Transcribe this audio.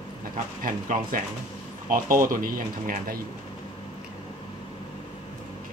นะครับ แผ่นกรองแสง auto ตัวนี้ยังทำงานได้อยู่